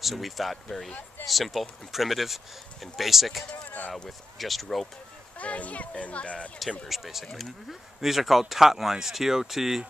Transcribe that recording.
So we thought very simple and primitive and basic with just rope and timbers, basically. Mm-hmm. These are called Taut lines, T-O-T.